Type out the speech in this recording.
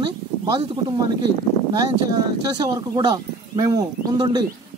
బాధిత కుటుంబానికి న్యాయం చేసే వరకు కూడా మేము ముందుండి.